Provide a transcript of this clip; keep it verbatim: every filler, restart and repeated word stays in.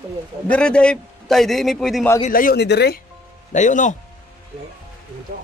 Dire day tay di may pwede maagi layo ni dire. Layo no.